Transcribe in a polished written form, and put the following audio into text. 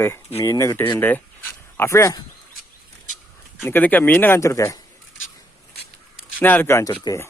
മീനിനെ കിട്ടിയിട്ടുണ്ട്. അഫിയ, നിക്ക നിക്ക, മീനിനെ കാണിച്ചു കൊടുക്കേ. നേരെ കാണിച്ചു കൊടുക്കേ.